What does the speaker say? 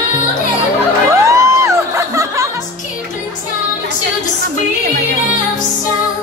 Keeping time to the speed of sound.